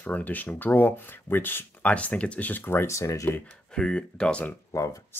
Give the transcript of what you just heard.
For an additional draw, which I just think it's just great synergy. Who doesn't love